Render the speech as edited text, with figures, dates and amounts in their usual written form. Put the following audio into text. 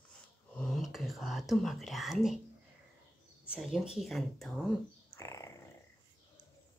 ¡Qué gato más grande! Soy un gigantón.